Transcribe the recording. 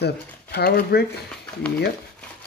The power brick, yep.